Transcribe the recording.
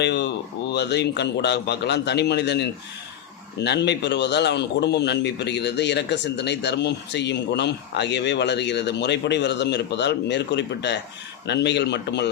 குறைவதையும் கண்கூடாக பார்க்கலாம். தனி மனிதனின் நன்மை பெறுவதால் அவன் குடும்பம் நன்மை பெறுகிறது. இரக்க சிந்தனை, தர்மம் செய்யும் குணம் ஆகியவை வளர்கிறது. முறைப்படி விரதம் இருப்பதால் மேற்குறிப்பிட்ட நன்மைகள் மட்டுமல்ல.